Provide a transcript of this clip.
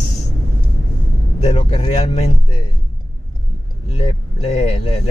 De lo que realmente le